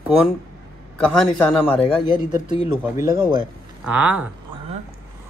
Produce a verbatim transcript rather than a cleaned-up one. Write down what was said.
कौन कहाँ निशाना मारेगा। यार इधर तो ये लोहा भी लगा हुआ है। हाँ।